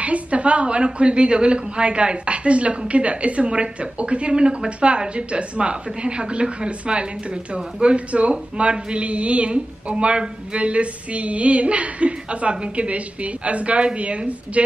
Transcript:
أحس تفاهه وأنا كل فيديو أقول لكم hi guys، احتاج لكم كذا اسم مرتب، وكثير منكم تفاعل جبتوا أسماء، فدحين حقول لكم الأسماء اللي أنتم قلتوها. قلتوا مارفليين ومارفلسيين، أصعب من كذا إيش فيه؟ Asgardians.